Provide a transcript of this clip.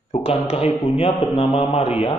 Bukankah ibunya bernama Maria?